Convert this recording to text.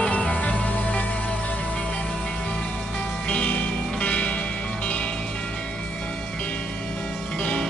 (no speech)